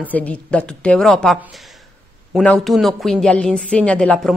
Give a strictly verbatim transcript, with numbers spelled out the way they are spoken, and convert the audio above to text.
Di, da tutta Europa. Un autunno quindi all'insegna della promozione.